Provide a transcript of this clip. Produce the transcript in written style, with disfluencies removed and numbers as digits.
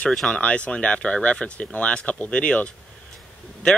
Research on Iceland after I referenced it in the last couple videos. There